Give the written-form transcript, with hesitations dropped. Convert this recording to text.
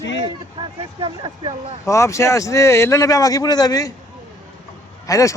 সব শেষ রে, এলে নেবে আমাকে পুড়ে যাবি। হ্যাঁ।